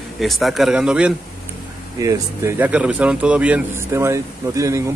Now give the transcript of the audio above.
Está cargando bien. Y ya que revisaron todo bien, el sistema no tiene ningún